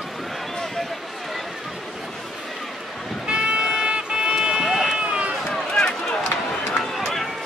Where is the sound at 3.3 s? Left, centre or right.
Centre.